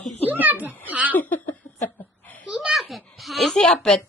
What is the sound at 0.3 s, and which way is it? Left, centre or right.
Speech, right.